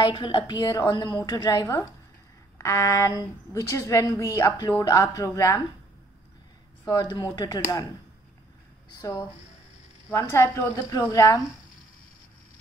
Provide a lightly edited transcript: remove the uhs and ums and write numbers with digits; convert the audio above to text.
Light will appear on the motor driver, and which is when we upload our program for the motor to run. So once I upload the program,